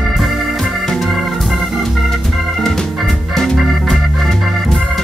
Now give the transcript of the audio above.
(no speech)